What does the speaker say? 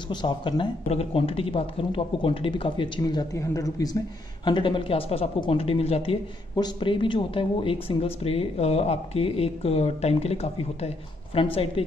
इसको साफ़ करना है। और अगर क्वांटिटी की बात करूँ तो आपको क्वांटिटी भी काफ़ी अच्छी मिल जाती है। 100 रुपीज़ में 100 ml के आसपास आपको क्वांटिटी मिल जाती है। और स्प्रे भी जो होता है वो एक सिंगल स्प्रे आपके एक टाइम के लिए काफ़ी होता है। फ्रंट साइड पे।